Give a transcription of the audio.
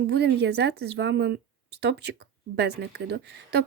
Будемо в'язати з вами стовпчик без накиду. Тобто